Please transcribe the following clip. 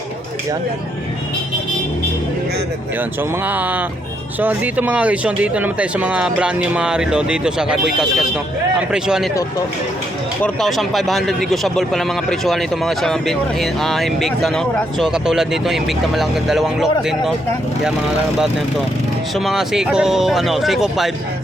Yan. Yan. So dito mga guys, so dito naman tayo sa mga brand new mga relo dito sa Kaboy Kaskas, no. Ang presyohan nito to 4,500, negotiable pa ng mga presyohan nito mga sa Invicta, no. So katulad nito Invicta malaki, dalawang lock din, no. Yan mga about nito. So mga Seiko ano, Seiko 5.